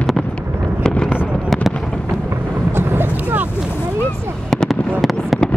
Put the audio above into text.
Как, боишься?